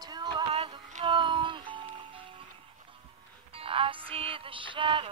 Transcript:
Do I look lonely? I see the shadow.